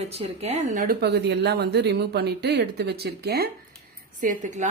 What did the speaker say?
வச்சிருக்கேன். நடுப்பகுதி எல்லாம் வந்து ரிமூவ் பண்ணிட்டு எடுத்து வச்சிருக்கேன். சேர்த்துக்கலாம்.